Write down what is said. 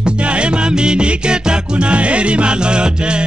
Yaye mami niketa kuna heri maloyo te.